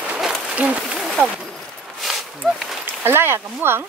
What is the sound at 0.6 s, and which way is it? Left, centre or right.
Speech, centre.